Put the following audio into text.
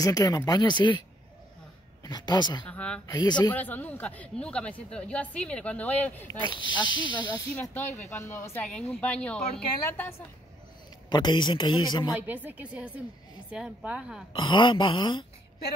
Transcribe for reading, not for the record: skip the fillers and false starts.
Dicen que en los baños sí. En las tazas. Ajá. Yo Ahí sí. por eso nunca, nunca me siento. Yo así, mire, cuando voy así, así me estoy, cuando, o sea, en un baño. ¿Por qué en la taza? Porque dicen que allí se como hay veces que se hacen paja. Ajá, baja.